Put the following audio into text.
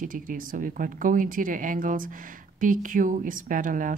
Degrees. So we've got cointerior angles. PQ is parallel